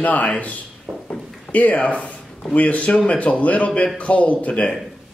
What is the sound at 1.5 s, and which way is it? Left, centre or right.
Speech, left.